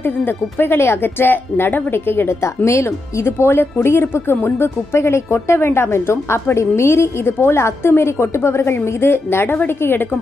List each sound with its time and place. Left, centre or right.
0.0 s a woman's voice: left